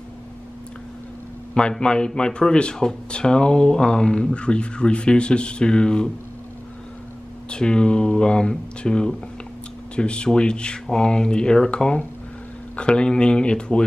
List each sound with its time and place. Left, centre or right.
1.5 s a man's voice: centre
7.4 s a man's voice: centre